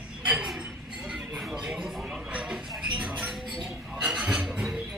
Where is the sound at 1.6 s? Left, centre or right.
Centre.